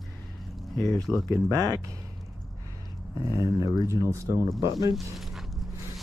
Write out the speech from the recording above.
Here's looking back, and original stone abutment.